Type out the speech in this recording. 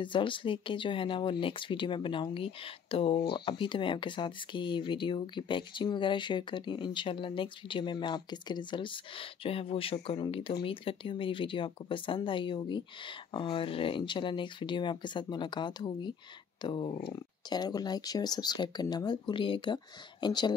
Results लेके जो है ना वो नेक्स्ट वीडियो में बनाऊंगी। तो अभी तो मैं आपके साथ इसकी वीडियो की पैकेजिंग वगैरह शेयर कर रही हूँ। इंशाल्लाह नेक्स्ट वीडियो में मैं आपके इसके रिज़ल्ट्स जो है वो शो करूँगी। तो उम्मीद करती हूँ मेरी वीडियो आपको पसंद आई होगी और इंशाल्लाह नेक्स्ट वीडियो में आपके साथ मुलाकात होगी। तो चैनल को like, share, subscribe करना मत भूलिएगा। इंशाल्लाह।